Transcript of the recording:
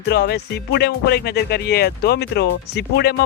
મિત્રો, હવે સીપુ ડેમ ઉપર એક નજર કરીએ તો મિત્રો, સીપુ ડેમમાં.